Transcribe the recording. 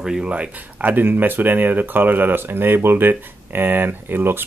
You like. I didn't mess with any of the colors. I just enabled it and it looks